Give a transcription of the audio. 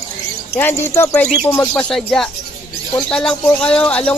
Yan dito, pwede po magpasadya. Punta lang po kayo along